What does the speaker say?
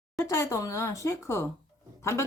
팔자에도 없는 쉐이크. 단백.